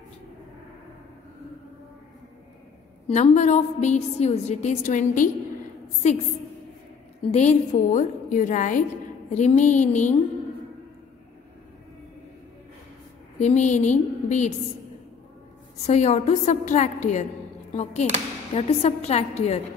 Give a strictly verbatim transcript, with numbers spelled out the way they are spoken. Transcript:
Number of beads used, it is twenty-six. Therefore, you write remaining remaining beads. So you have to subtract here. Okay, you have to subtract here.